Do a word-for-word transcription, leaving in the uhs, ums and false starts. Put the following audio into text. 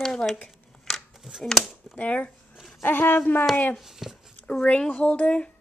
Like in there. I have my ring holder.